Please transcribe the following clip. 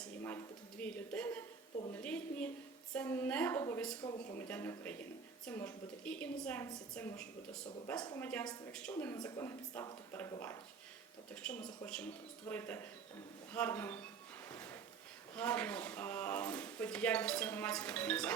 Мають бути дві людини, повнолітні. Це не обов'язково громадяни України. Це можуть бути і іноземці, це можуть бути особи без громадянства, якщо вони на законних підставах тут перебувають. Тобто, якщо ми захочемо там створити там гарну по діяльності громадську організацію,